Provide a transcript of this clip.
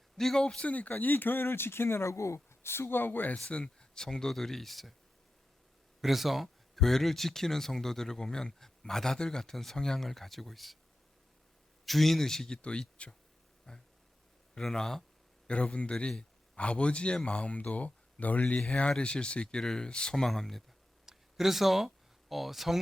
네가 없으니까 이 교회를 지키느라고 수고하고 애쓴 성도들이 있어요. 그래서 교회를 지키는 성도들을 보면 맏아들 같은 성향을 가지고 있어요. 주인의식이 또 있죠. 그러나 여러분들이 아버지의 마음도 널리 헤아리실 수 있기를 소망합니다. 그래서